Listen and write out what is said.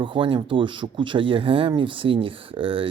Урахуванням того, що куча є гемів синіх.